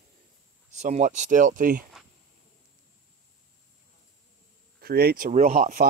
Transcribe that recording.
Somewhat stealthy. Creates a real hot fire.